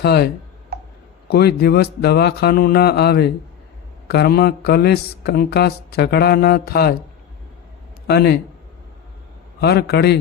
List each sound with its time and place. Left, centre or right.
0.0 s a man's voice: left
1.3 s mantra: left
8.0 s a man's voice: left
9.6 s a man's voice: left